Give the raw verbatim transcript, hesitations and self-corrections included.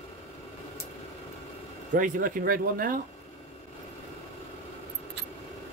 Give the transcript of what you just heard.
Crazy looking red one now.